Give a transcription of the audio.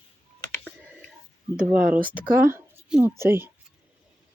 Два ростка. Ну, цей.